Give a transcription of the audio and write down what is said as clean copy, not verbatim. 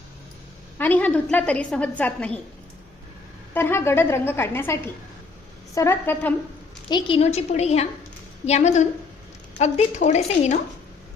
आणि हा धुतला तरी सहज जात नाही. तर हा गडद रंग काढण्यासाठी सर्वात प्रथम एक इनोची पुडी घ्या. यामधून अगदी थोडेसे इनो.